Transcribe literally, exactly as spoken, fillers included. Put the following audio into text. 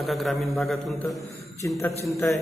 का ग्रामीण भागातून तर चिंता चिंता आहे.